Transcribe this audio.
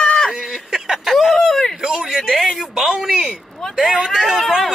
Dude! Dude, you're damn, you bony. What damn, what the hell's wrong